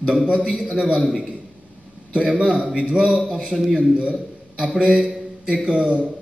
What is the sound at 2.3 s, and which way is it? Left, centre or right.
A man's voice, right.